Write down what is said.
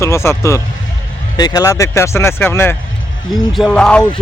75। এই খেলা দেখতে আসছেন আজকে আপনি? ইনশাল্লাহ।